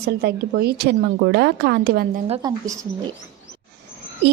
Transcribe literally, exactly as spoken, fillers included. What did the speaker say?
తగ్గిపోయి చర్మం కూడా కాంతివంతంగా కనిపిస్తుంది. ఈ.